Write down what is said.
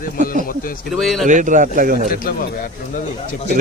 20. Rate రావట్లాగా మరి.